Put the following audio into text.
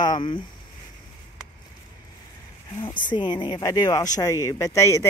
I don't see any. If I do, I'll show you. But they